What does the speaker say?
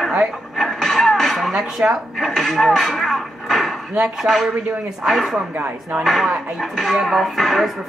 Alright, so the next shout will be very soon. The next shout we'll be doing is Ice Form, guys. Now I know I typically have all three words, but